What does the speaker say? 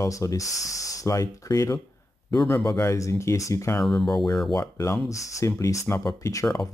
Also this slight cradle. Do remember guys, in case you can't remember where what belongs, simply snap a picture of